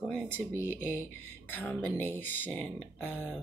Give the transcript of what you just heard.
Going to be a combination of